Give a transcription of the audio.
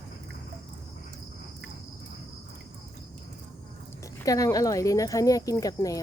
กำลังอร่อยเลยนะคะเนี่ยกินกับแหน